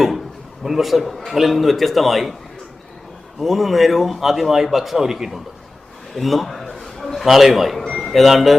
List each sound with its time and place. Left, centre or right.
0.6 s a man's voice: centre
3.4 s a man's voice: centre
6.1 s a sound: centre
7.9 s speech: centre